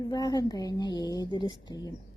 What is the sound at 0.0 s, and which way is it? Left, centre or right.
Speech, centre.